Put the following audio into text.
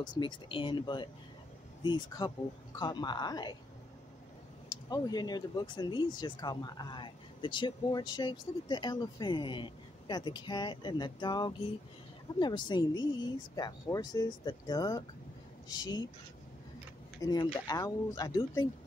Mixed in, but these couple caught my eye. Over here near the books, and these just caught my eye. The chipboard shapes. Look at the elephant. Got the cat and the doggy. I've never seen these. Got horses, the duck, sheep, and then the owls. I do think